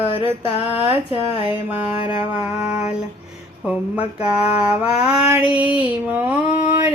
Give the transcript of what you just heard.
કરતા જાય મારા વાલા. હોમકાવાળી મોર.